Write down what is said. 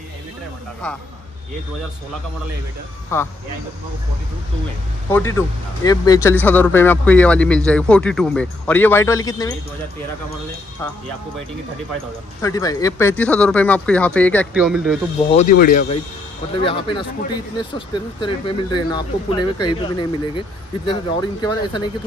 Aviator है Honda का। ये 2016 का मॉडल है एविएटर। ये आएंगे आपको 42 में। 42। ये 40,000 रुपये में आपको ये वाली मिल जाएगी 42 में। और ये वाइट वाली कितने में? ये 2013 का मॉडल है। ये आपको बैठेंगे 35,000। 35। ये 35,000 रुपये में आपको यहाँ पे एक एक्टिवा मिल रही है, तो बहुत ही बढ़िया भाई। मतलब यहाँ पे ना स्कूटी इतने सस्ते सस्ते रेट में मिल रहे हैं ना, आपको पुणे में कहीं पे भी नहीं मिलेंगे इतने सस्ते। और इनके बाद ऐसा नहीं कि।